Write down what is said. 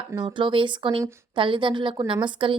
నోట్లో వేసుకొని తల్లిదండ్రులకు నమస్కరించి.